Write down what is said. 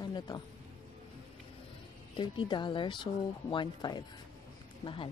Ano to? $30, so 1.5. Mahal.